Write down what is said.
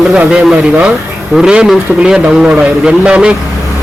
அதே மாதிரி தான் ஒரே நிமிஷத்துக்குள்ளேயே டவுன்லோட் ஆயிடுது எல்லாமே.